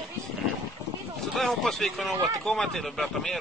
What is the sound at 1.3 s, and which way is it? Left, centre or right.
Speech, centre.